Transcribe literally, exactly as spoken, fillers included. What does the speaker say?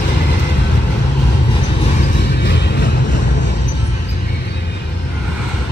(no speech)